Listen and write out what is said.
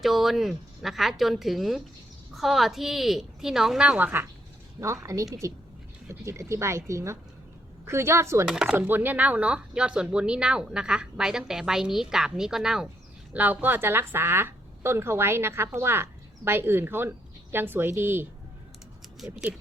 จนนะคะ จนถึงข้อที่น้องเน่าอะค่ะเนาะอันนี้พี่จิตรเดี๋ยวพี่จิตรอธิบายอีกทีเนาะ คือยอดส่วนบนเนี่ยเน่าเนาะยอดส่วนบนนี่เน่านะคะ ใบตั้งแต่ใบนี้กาบนี้ก็เน่า เราก็จะรักษาต้นเขาไว้นะคะ เพราะว่าใบอื่นเขายังสวยดี เดี๋ยวพี่จิตร